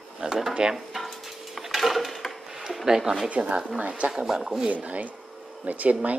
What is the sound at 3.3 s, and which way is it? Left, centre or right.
Speech, right.